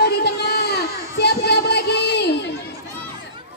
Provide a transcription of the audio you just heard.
Di tengah. Siap-siap lagi.